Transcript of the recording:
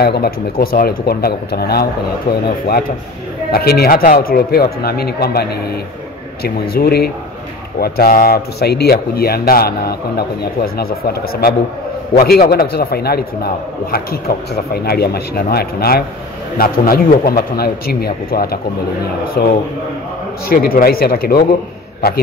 Kwamba tumekosa wale tulikuwa tunataka kukutana nao kwenye hatua inayofuata, lakini hata hao tuliopewa tunaamini kwamba ni timu nzuri, watatusaidia kujiandaa na kwenda kwenye hatua zinazofuata, kwa sababu uhakika wa kwenda kucheza fainali tunao, uhakika wa kucheza fainali ya mashindano haya tunayo, na tunajua kwamba tunayo timu ya kutoa hata kombe lenyewe. So sio kitu rahisi hata kidogo, lakini.